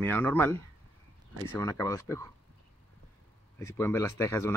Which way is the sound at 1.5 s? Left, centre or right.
Centre.